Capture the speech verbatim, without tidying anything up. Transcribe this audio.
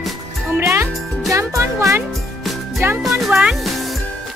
Umrang, jump on one. Jump on one.